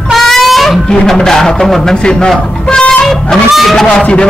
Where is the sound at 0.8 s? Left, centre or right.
Centre.